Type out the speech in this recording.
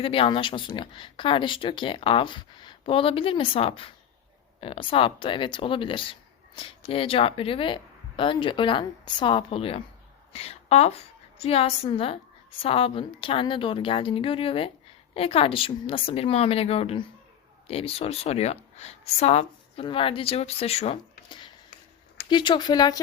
Bir anlaşma sunuyor. Kardeş diyor ki Avf, bu olabilir mi Saab? Saab da evet olabilir diye cevap veriyor ve önce ölen Saab oluyor. Avf rüyasında Saab'ın kendine doğru geldiğini görüyor ve "Ey kardeşim, nasıl bir muamele gördün?" diye bir soru soruyor. Saab'ın verdiği cevap ise şu. Birçok felaket